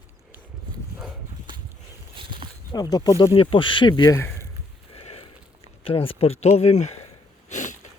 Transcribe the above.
Prawdopodobnie po szybie transportowym.